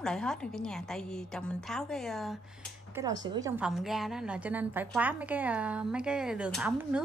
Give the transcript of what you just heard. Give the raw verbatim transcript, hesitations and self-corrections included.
Lại hết rồi cả nhà, tại vì chồng mình tháo cái cái lò sưởi trong phòng ra đó là cho nên phải khóa mấy cái mấy cái đường ống nước.